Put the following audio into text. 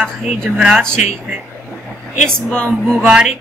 आखिरी जुमरात शरीफ है। इस मुबारक।